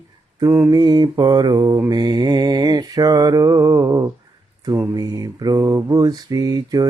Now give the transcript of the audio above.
তুমি পরমেশ্বর, তুমি প্রভু শ্রী।